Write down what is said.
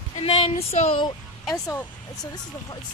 And then so this is the hard.